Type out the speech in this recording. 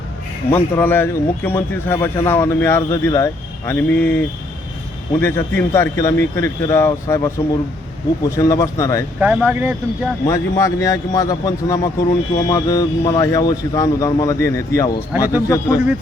मंत्रालय, मुख्यमंत्री साहेबाच्या नावानं मी अर्ज दिला आहे आणि मी उद्याच्या 3 तारखेला मी कलेक्टर साहेबासमोर उपोषणला बसणार आहे. काय मागणी आहे तुमच्या? माझी मागणी आहे की माझा पंचनामा करून किंवा माझं मला ह्या वर्षीचं अनुदान मला देण्यात यावं. माझं आणि तुमचं क्षेत्र पूर्वीच.